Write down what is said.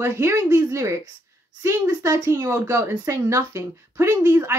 Were hearing these lyrics, seeing this 13-year-old girl and saying nothing, putting these